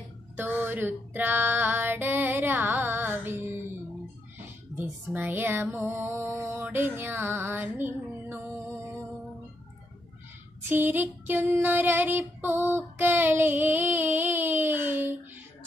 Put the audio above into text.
തൊരുത്രാടരാവിൽ വിസ്മയമോടെ ഞാൻ നിന്നു. ചിരിക്കുന്നൊരരിപ്പൂക്കളെ.